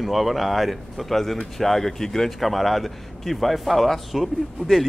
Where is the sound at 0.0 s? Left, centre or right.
Centre.